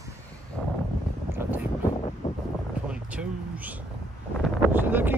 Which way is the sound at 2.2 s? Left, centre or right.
Left.